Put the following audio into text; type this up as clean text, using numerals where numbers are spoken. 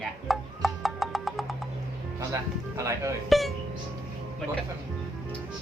นั่นแหละอะไรเอ่ย มันก็